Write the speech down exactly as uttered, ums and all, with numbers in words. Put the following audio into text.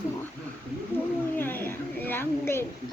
ผู้ใหญ่รักเด็ก